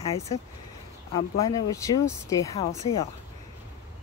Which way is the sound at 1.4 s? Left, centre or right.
Centre.